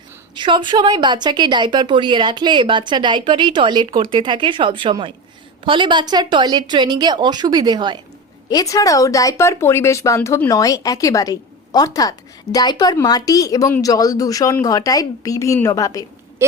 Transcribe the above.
সব সময় বাচ্চাকে ডাইপার পরিয়ে রাখলে বাচ্চা ডাইপারেই টয়লেট করতে থাকে সব সময়, ফলে বাচ্চার টয়লেট ট্রেনিংয়ে অসুবিধে হয়। এছাড়াও ডাইপার পরিবেশ বান্ধব নয় একেবারেই, অর্থাৎ ডাইপার মাটি এবং জল দূষণ ঘটায় বিভিন্নভাবে।